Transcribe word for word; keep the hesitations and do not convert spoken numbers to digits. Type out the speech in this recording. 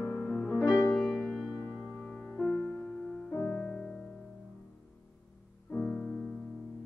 (no speech)